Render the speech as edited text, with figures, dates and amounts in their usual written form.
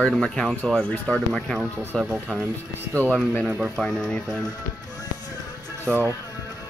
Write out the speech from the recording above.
My console, I've restarted my console several times, still haven't been able to find anything. So,